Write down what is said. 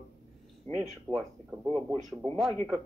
Меньше пластика, было больше бумаги, как.